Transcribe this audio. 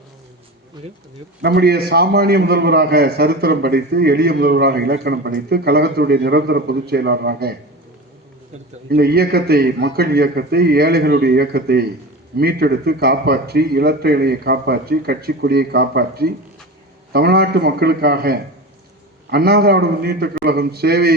நம்முடைய சாமானிய முதல்வராக சரித்திரம் படைத்து, எளிய முதல்வராக இலக்கணம் படைத்து, கழகத்துடைய நிரந்தர பொதுச் செயலாளராக இந்த இயக்கத்தை, மக்கள் இயக்கத்தை, ஏழைகளுடைய இயக்கத்தை மீட்டெடுத்து காப்பாற்றி, இலற்ற இலையை காப்பாற்றி, கட்சி கொடியை காப்பாற்றி, தமிழ்நாட்டு மக்களுக்காக அண்ணா திராவிட முன்னேற்ற கழகம் சேவை.